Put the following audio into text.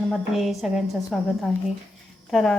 मध्ये सगळ्यांचं स्वागत आहे. तर.